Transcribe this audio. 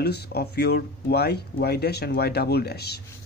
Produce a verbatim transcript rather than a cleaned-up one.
Values of your y, y dash and y double dash.